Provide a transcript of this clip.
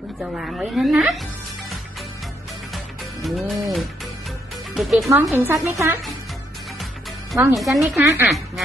จะวางไว้นั้นนะ นี่ เด็กๆมองเห็นชัดไหมคะ มองเห็นชัดไหมคะอ่ะ